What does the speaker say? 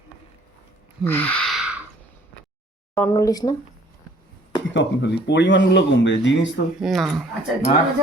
অন্য লিস না। পরিমাণগুলো কমবে, জিনিস তো না। না।